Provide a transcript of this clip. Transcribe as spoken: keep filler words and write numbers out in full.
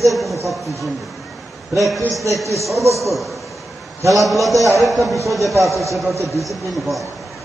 কোনো সাবস্টিটিউশন নেই। Practice, practice সর্বস্তরে। খেলাধুলাতে আরেকটা বিষয় যেটা আছে, সেটা হচ্ছে ডিসিপ্লিন হওয়া।